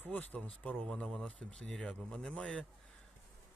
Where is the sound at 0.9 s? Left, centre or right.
Centre.